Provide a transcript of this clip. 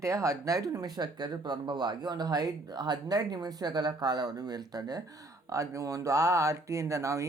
15 ನಿಮಿಷಕ್ಕೆ ಅದು ಪ್ರಾರಂಭವಾಗಿ ಒಂದು 15 ನಿಮಿಷಗಳ ಕಾಲ ಅದು ಇರ್ತದೆ. ಅದು ಒಂದು ಆ ಆರತಿಯಿಂದ ನಾವು.